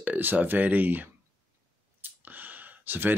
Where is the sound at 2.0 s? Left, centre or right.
Right.